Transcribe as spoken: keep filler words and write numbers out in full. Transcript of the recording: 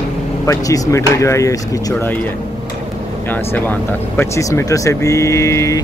पच्चीस मीटर जो है ये इसकी चौड़ाई है, यहाँ से वहाँ तक पच्चीस मीटर से भी।